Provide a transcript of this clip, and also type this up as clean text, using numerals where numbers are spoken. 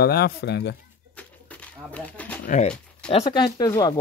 Ela é uma franga. A branca? É. Essa que a gente pesou agora.